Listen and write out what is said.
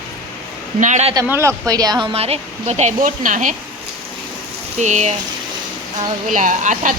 નાડા તો મલક પડ્યા અમારે બધાય બોટના હે. તે ઓલા આથા.